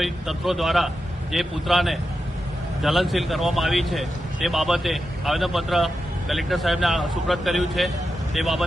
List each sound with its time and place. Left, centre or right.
0.0 s speech: centre